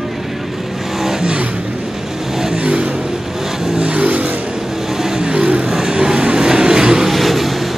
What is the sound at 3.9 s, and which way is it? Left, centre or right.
Vehicle, right.